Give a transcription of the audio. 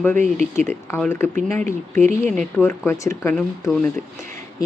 ரொம்பவே இடிக்குது. அவளுக்கு பின்னாடி பெரிய நெட்வொர்க் வச்சிருக்கணும்னு தோணுது.